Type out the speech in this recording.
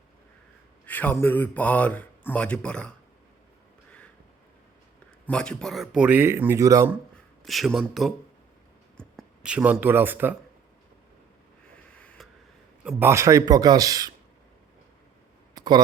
সামনের ওই পাহাড় মাঝিপাড়া, মাঝিপাড়ার পরে মিজোরাম সীমান্ত রাস্তা। ভাষায় প্রকাশ করা।